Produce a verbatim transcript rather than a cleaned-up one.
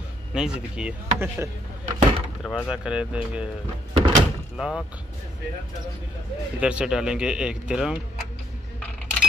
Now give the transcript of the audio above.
नई ज़िंदगी है। दरवाज़ा कर देंगे लॉक, इधर से डालेंगे एक दिरहम।